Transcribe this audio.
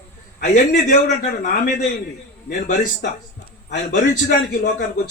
అవన్నీ దేవుడు అంటాడు, నా మీదే నేను భరిస్తా. ఆయన భరించడానికి లోకానికి వచ్చి.